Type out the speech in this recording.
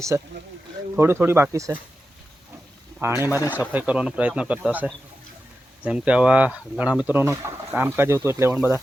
છે, થોડી થોડી બાકી છે. પાણી મારીને સફાઈ કરવાનો પ્રયત્ન કરતા હશે. જેમ કે આવા ઘણા મિત્રોનું કામકાજ હતું એટલે પણ બધા.